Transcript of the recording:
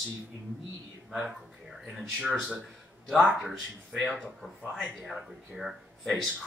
Receive immediate medical care and ensures that doctors who fail to provide the adequate care face